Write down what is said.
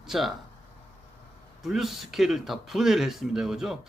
자, 블루스 스케일을 다 분해를 했습니다. 그죠?